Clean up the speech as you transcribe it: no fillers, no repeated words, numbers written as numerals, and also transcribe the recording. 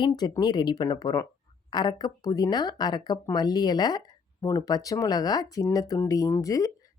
Green chutney ready பண்ண போகிறோம். அரை கப் புதினா, அரை கப் மல்லி இலை, 3 பச்சை மிளகா, சின்ன துண்டு இஞ்சி,